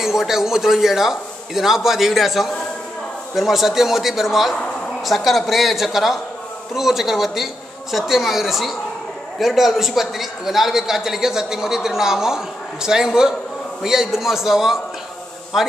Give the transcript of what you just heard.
கோட்டை ஊம தொழிஞ்ச இடம். இது 40 தேவிதாசம். பெருமாள் சத்தியமூர்த்தி பெருமாள், சக்கர பிரேய சக்கரம், திருவூர் சக்கரவர்த்தி, சத்திய மகரிஷி, கருடால் ரிஷிபத்தினி, இவ 4 பேர் காட்சியளிக்க சத்தியமூர்த்தி திருநாமம், சுயம்பு மையாய் பிரம்மாஸ்தவம். ஆடி.